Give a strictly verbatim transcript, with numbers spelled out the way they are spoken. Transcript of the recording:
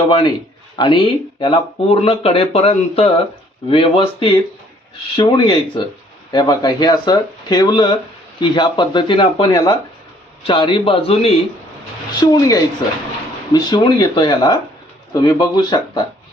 हिशोबाने आणि याला पूर्ण कडेपर्यंत व्यवस्थित शिवून घ्यायचं. हे बघा, हे असं ठेवलं की ह्या पद्धतीने आपण ह्याला चारी बाजूनी शिवून घ्यायचं. मी शिवून घेतो ह्याला, तुम्ही बघू शकता.